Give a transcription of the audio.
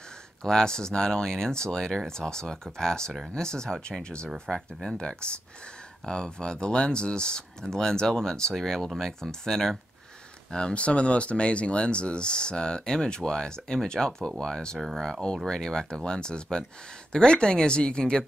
Glass is not only an insulator, it's also a capacitor. And this is how it changes the refractive index of the lenses and the lens elements, so you're able to make them thinner. Some of the most amazing lenses, image-wise, image output-wise, are old radioactive lenses. But the great thing is that you can get